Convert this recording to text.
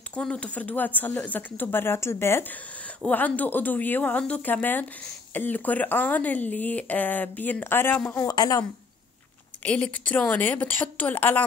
وتفردوها تصلوا إذا كنتوا برات البيت. وعنده أضوية، وعنده كمان القرآن اللي بينقرا معه قلم إلكتروني، بتحطوا القلم.